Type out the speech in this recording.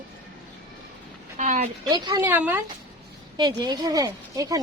আর এখানে আমার এই যে এখানে।